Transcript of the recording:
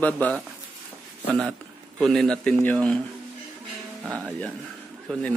Baba, kunin natin yung ayan. Kunin.